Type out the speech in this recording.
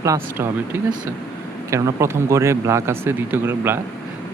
প্লাসটা হবে, ঠিক আছে? কেননা প্রথম ঘরে ব্ল্যাক আছে, দ্বিতীয় ঘরে ব্ল্যাক।